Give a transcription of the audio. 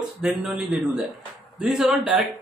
Then only they do that. These are all direct.